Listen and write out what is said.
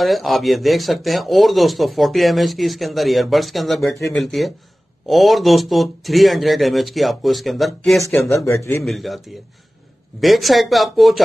है, आप ये देख सकते हैं। और दोस्तों 40 mAh की इसके अंदर ईयरबड्स के अंदर बैटरी मिलती है और दोस्तों 300 mAh की आपको इसके अंदर केस के अंदर बैटरी मिल जाती है। बैक साइड पे आपको।